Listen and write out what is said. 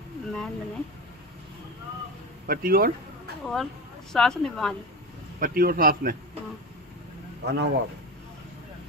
महेंद्र ने। पति और सास ने मारी। पति और सास ने। हाँ।